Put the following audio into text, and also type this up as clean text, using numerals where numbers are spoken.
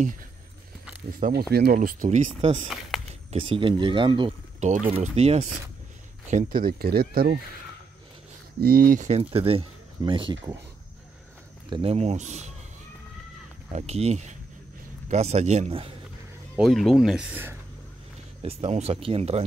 Estamos viendo a los turistas que siguen llegando todos los días, gente de Querétaro y gente de México. Tenemos aquí casa llena. Hoy lunes estamos aquí en Rancho.